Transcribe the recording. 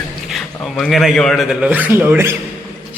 ಮಂಗನಾಗೆ ಮಾಡೋದಲ್ಲ ಲೌಡೆ.